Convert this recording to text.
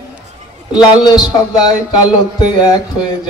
লালে সাদায় কালোতে এক হয়ে যায়।